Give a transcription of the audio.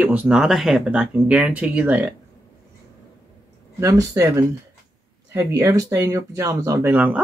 It was not a habit, I can guarantee you that. Number 7, have you ever stayed in your pajamas all day long?